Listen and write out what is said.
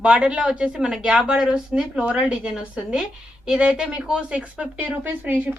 Border లో వచ్చేసి మన గ్యాప్ బార్డర్ వస్తుంది, ఫ్లోరల్ డిజైన్ వస్తుంది. ఇదైతే మీకు 650 rupees free ship.